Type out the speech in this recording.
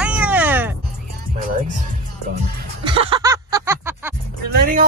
My legs? Gone. You're letting all